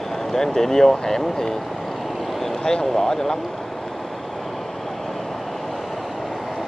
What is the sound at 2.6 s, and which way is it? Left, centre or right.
Speech, left.